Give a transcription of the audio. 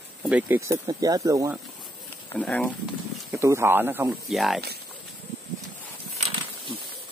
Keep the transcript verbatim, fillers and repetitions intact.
Nó bị kiệt sức nó chết luôn á. Mình ăn cái tuổi thọ nó không được dài.